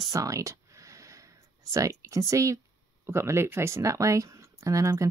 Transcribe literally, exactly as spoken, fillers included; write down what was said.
Side. So you can see I've got my loop facing that way, and then I'm going